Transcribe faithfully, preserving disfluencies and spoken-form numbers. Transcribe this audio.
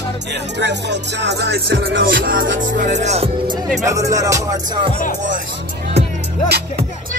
Yeah, three or four times, I ain't telling no lies, I just run it up. Never let a hard time for us.